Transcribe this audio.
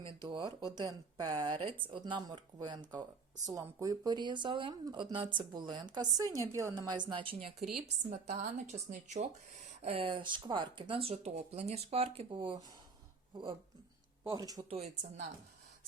Помідор, один перець, одна морквинка соломкою порізали, одна цибулинка, синя, біла, не має значення, кріп, сметана, чесничок, шкварки. У нас вже топлені шкварки, бо бограч готується на